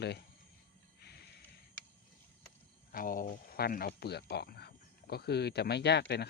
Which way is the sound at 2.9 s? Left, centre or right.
Left.